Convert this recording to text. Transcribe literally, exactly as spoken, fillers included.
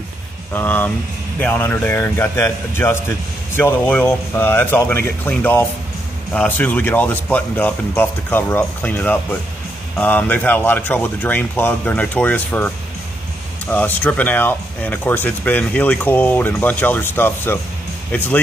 Um, down under there and got that adjusted. See all the oil? Uh, that's all gonna get cleaned off uh, as soon as we get all this buttoned up and buff the cover up and clean it up. But um, they've had a lot of trouble with the drain plug. They're notorious for uh, stripping out, and of course it's been helicoiled and a bunch of other stuff, so it's leaking.